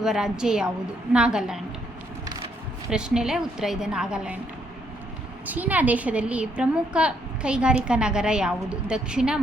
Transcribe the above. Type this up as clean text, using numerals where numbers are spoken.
ರಾಜ್ಯ ಯಾವುದು? ನಾಗಾಲ್ಯಾಂಡ್. ಪ್ರಶ್ನೆಯಲ್ಲೇ ಉತ್ತರ ಇದೆ, ನಾಗಾಲ್ಯಾಂಡ್. ಚೀನಾ ದೇಶದಲ್ಲಿ ಪ್ರಮುಖ ಕೈಗಾರಿಕಾ ನಗರ ಯಾವುದು? ದಕ್ಷಿಣ.